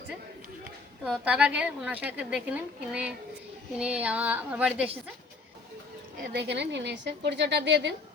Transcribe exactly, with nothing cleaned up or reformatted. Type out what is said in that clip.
তো তার আগে ওনাকে দেখে নিন, কিনে তিনি আমার বাড়িতে এসেছে, এ দেখে নিন, ইনি এসে পরিচয়টা দিয়ে দিন।